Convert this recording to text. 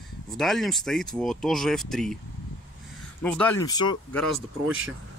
В дальнем стоит вот тоже F3. Но в дальнем все гораздо проще.